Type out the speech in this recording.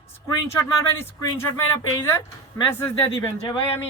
Screenshot মারবেন, screenshot মাইরা পেজে মেসেজ দিয়ে দিবেন যে ভাই আমি।